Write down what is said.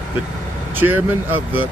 The chairman of the